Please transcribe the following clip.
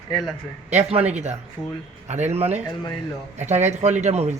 এল আছে। এফ মানে কিতা? ফুল। আর এল মানে? এল মানে লো। একটা গাড়িতে কয় লিটার মোবিল?